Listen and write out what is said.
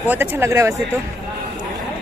बहुत अच्छा लग रहा है वैसे तो।